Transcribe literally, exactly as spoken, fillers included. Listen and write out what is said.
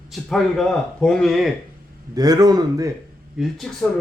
지팡이가 봉이 내려오는데 일직선으로.